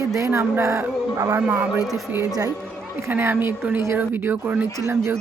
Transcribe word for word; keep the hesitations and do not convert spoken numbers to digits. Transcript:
দেন আমরা আবার মামা বাড়িতে ফিরে যাই। এখানে আমি একটু নিজেরও ভিডিও করে নিচ্ছিলাম, যেহেতু।